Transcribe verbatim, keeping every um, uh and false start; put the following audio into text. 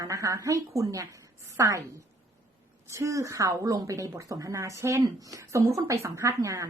นะคะ ให้คุณเนี่ยใส่ ชื่อเขาลงไปในบทสนทนา เช่น สมมุติคุณไปสัมภาษณ์งาน